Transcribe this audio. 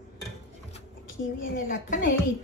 Aquí viene la canelita.